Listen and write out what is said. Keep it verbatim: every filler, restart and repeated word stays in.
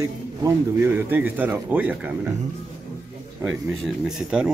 Cuando yo, yo tengo que estar hoy acá, mira. Hoy, me, me citaron.